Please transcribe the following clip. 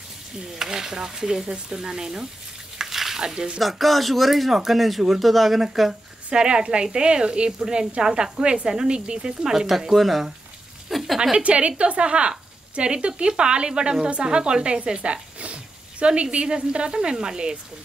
ఏ అప్రాక్స్గా వేసేస్తున్నా నేను, అడ్జస్ట్. అక్క షుగర్ వేసిన అక్క, నేను షుగర్తో తాగనక్క. సరే అట్లయితే ఇప్పుడు నేను చాలా తక్కువ వేసాను, నీకు తీసేసి మళ్ళీ తక్కువనా? అంటే చరిత్తో సహా, చరితుకి పాలు ఇవ్వడంతో సహా కొలత వేసేసా. సో నీకు తీసేసిన తర్వాత మేము మళ్ళీ వేసుకుంటాం.